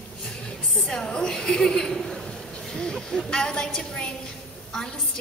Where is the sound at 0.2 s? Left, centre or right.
Centre.